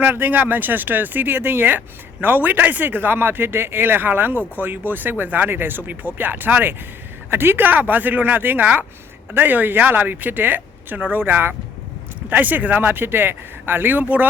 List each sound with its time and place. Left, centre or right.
0.0 s speech: right